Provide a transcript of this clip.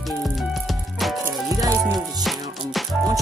Okay, you guys new to the channel. I want